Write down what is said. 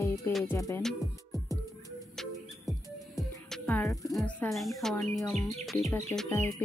পেয়ে যাবেন। আর স্যালাইন খাওয়ার নিয়মটি প্যাকের গায়ে।